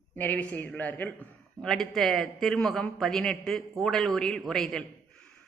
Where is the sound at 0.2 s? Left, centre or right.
Centre.